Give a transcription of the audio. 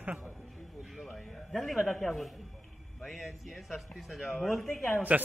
जल्दी बता क्या बोलते भाई, ऐसी है सस्ती सजावट। बोलते क्या है उसको?